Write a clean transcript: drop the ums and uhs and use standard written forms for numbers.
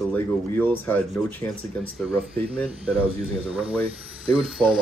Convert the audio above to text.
The Lego wheels had no chance against the rough pavement that I was using as a runway. They would fall